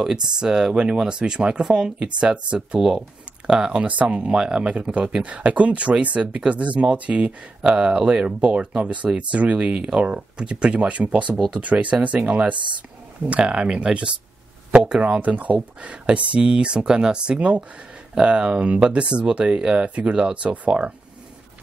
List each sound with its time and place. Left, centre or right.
0.0 s speech: centre